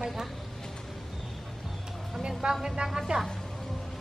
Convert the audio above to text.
មិនអត់មានបងមានដឹងអត់ចា?